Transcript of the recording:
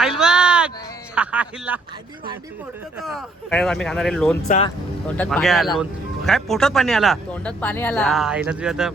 बघ आईला. काय आम्ही खाणार आहे लोणचा. तोंडात पाणी आला. मागे लोण काय पोटात पाणी आला. तोंडात पाणी आला. या आईला तुझ्या आता.